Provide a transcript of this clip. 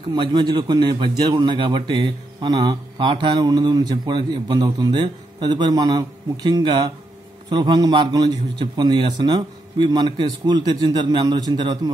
మధ్య మధ్యలో కొన్ని పద్యాలు కూడా ఉన్నాయి కాబట్టి మన పాఠాన్ని ఉన్నది చెప్పుకోవడానికి ఇబ్బంది అవుతుంది. తదుపరి మనం ముఖ్యంగా సులభంగా మార్గం నుంచి చెప్పుకుంది ఈ లెసన్. మనకి స్కూల్ తెరిచిన తర్వాత మీ అందరూ వచ్చిన తర్వాత.